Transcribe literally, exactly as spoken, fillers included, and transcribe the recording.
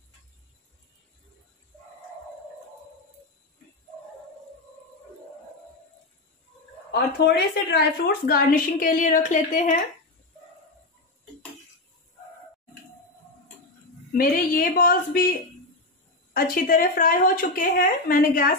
और थोड़े से dry fruits garnishing के लिए रख लेते हैं। मेरे ये बॉल्स भी अच्छी तरह फ्राई हो चुके हैं। मैंने गैस